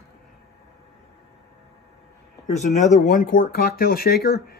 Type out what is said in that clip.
Here's another 1 quart cocktail shaker.